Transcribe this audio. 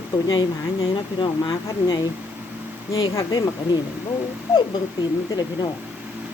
ตัวใหญ่หมาใหญ่เนาะพี่น้องหมาพันธุ์ใหญ่ ใหญ่คักได้หมักอันนี้เนี่ยโอ้ยเบิ่งตีนมันจะเลยพี่น้อง